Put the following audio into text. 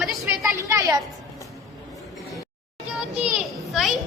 Shweta Lingayat. Jyoti. Sai.